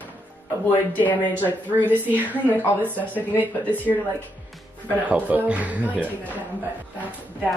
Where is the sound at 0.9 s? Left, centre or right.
Left.